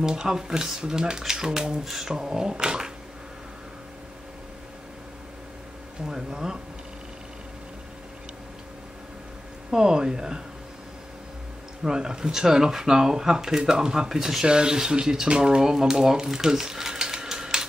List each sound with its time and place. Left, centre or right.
0.0 s speech: centre
6.0 s speech: centre
9.7 s speech: centre
11.8 s speech: centre